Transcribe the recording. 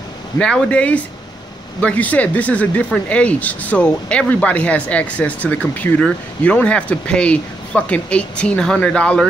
Nowadays, like you said, this is a different age, so everybody has access to the computer. You don't have to pay fucking $1,800.